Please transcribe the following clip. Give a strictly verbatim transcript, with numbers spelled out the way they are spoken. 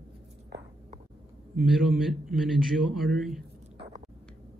Middle meningeal artery.